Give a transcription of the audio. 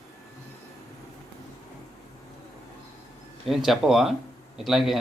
ఏం చెప్పవా ఇట్లాగే?